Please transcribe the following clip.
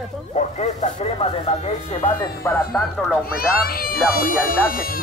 Porque esta crema de maguey te va desbaratando la humedad, la frialdad que